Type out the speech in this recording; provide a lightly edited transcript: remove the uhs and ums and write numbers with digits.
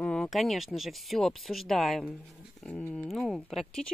Конечно же, все обсуждаем, ну, практически.